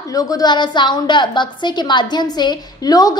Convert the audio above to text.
लोगों द्वारा साउंड बक्से के माध्यम से लोग